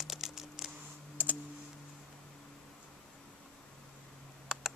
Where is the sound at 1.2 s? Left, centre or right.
Right.